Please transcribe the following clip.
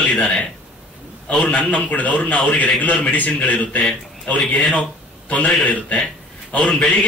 ಇದ್ದಾರೆ. ಅವ್ರು ನನ್ನ ನಂಬ್ಕೊಂಡಿದ್ದಾರೆ. ಅವ್ರನ್ನ ಅವರಿಗೆ ರೆಗ್ಯುಲರ್ ಮೆಡಿಸಿನ್ಗಳಿರುತ್ತೆ, ಅವ್ರಿಗೆ ಏನೋ ತೊಂದರೆಗಳಿರುತ್ತೆ. ಅವ್ರನ್ನ ಬೆಳಿಗ್ಗೆ.